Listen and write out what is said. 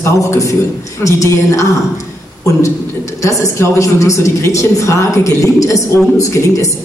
Bauchgefühl, die DNA. Und das ist, glaube ich, wirklich so die Gretchenfrage. Gelingt es uns, gelingt es